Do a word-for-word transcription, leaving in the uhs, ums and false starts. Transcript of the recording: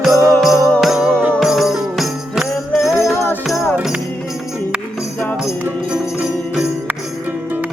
ফেলে আসা দিন যাবে।